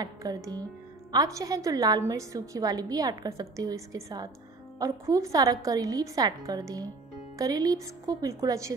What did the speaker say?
Add कर दें। आप चाहें तो लाल मिर्च सूखी वाली भी ऐड कर सकते हो इसके साथ। और खूब सारा curry leaves add कर दें। करी लीव्स को बिल्कुल अच्छे।